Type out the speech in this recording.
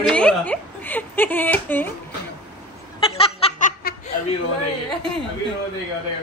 अभी रो देंगे, अभी रो देगा।